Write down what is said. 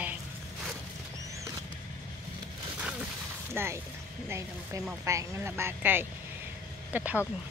Đây là một cây màu vàng, nó là ba cây. Cái thân.